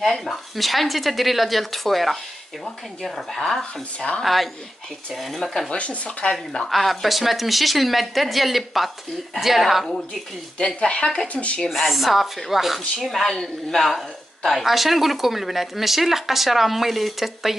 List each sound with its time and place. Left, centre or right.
0.2 s a woman's voice: centre
4.2 s speech: centre
5.7 s speech: left
6.7 s speech: centre
10.8 s speech: left
11.7 s speech: centre
13.3 s a woman's voice: centre